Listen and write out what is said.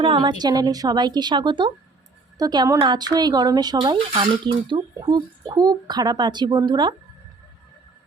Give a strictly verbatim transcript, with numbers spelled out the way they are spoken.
আমার চ্যানেলে সবাইকে স্বাগত। তো কেমন আছো এই গরমে সবাই? আমি কিন্তু খুব খুব খারাপ আছি বন্ধুরা।